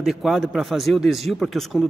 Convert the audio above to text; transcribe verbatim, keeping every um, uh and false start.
Adequada para fazer o desvio, para que os condutores